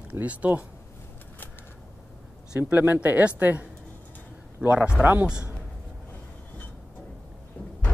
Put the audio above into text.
Listo. Simplemente este lo arrastramos.